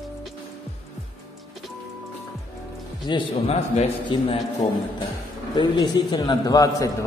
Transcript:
Здесь у нас гостиная комната. Приблизительно 22.